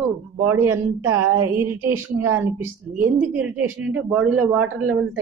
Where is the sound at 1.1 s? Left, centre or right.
Right.